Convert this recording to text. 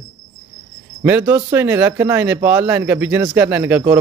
मेरे दोस्तों, इन्हें रखना, इन्हें पालना, इनका बिजनेस करना, इनका।